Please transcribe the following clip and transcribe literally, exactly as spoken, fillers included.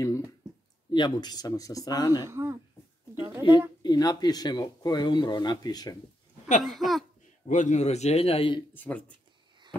Jabučicama sa strane. Aha. Dobro, I, i napišemo ko je umro, napišemo. Aha. Godinu rođenja i smrti.